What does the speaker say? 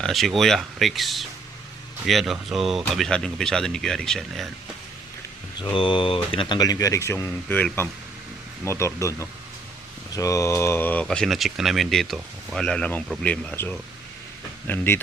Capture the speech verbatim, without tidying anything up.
Ah, si Kuya Rix. Ayan oh. So kabisadong kabisado ni Kuya Rix yan. Ayan. So tinatanggal ni Kuya Rix yung fuel pump motor doon, no. So kasi na-check na namin dito, wala namang problema. So nandito.